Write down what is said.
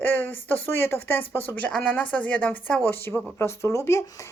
Stosuję to w ten sposób, że ananasa zjadam w całości, bo po prostu lubię.